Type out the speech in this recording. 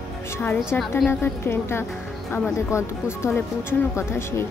4:30 নাগাদ ট্রেনটা আমাদের গন্তব্যস্থলে পৌঁছানোর কথা, সেই।